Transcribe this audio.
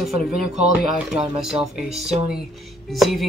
For the video quality, I've got myself a Sony ZV.